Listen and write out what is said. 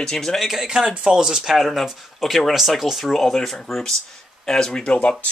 Teams, and it kind of follows this pattern of, okay, we're going to cycle through all the different groups as we build up.